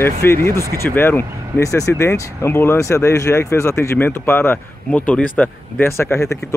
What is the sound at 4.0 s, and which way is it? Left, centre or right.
Speech, left.